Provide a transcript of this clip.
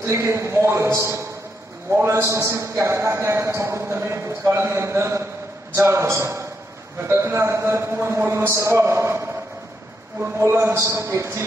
એટલે કે મોલ અંશ. મોલ અંશ વિશે ક્યાંક ના ક્યાંક થોડું તમે ભૂતકાળની અંદર જાણો છો. ઘટકના અંદર કુલ મોલનો સરવાળો, કુલ મોલ અંશ 1થી.